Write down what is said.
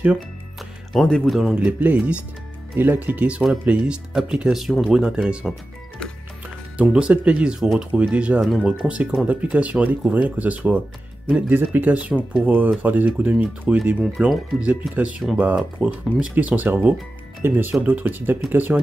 Sûr, rendez-vous dans l'onglet Playlist et là cliquez sur la playlist Applications Android intéressantes. Donc dans cette playlist, vous retrouvez déjà un nombre conséquent d'applications à découvrir, que ce soit des applications pour faire des économies, trouver des bons plans, ou des applications pour muscler son cerveau, et bien sûr d'autres types d'applications à